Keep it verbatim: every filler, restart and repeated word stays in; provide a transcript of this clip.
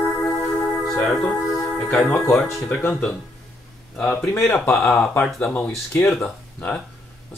Certo? Aí cai no acorde, entra cantando. A primeira a parte da mão esquerda, né?